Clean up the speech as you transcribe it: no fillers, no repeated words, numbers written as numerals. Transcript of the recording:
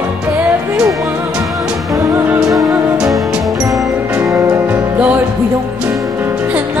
Everyone. Lord, we don't need